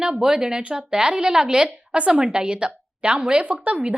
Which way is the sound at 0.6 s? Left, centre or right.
Right.